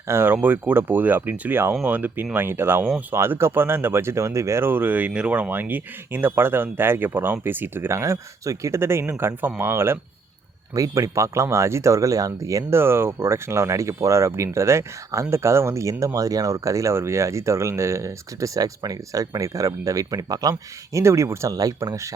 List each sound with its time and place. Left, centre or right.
0.1 s speech: right
10.8 s speech: right
12.7 s speech: right
21.5 s speech: right